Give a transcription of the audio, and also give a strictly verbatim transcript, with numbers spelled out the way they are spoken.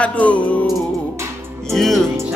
Do. Yeah.